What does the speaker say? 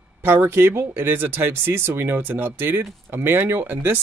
Power cable, it is a Type-C, so we know it's an updated. A manual, and this